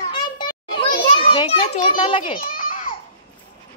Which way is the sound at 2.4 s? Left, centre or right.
Left.